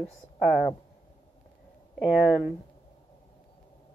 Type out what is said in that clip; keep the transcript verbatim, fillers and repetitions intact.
Um, and.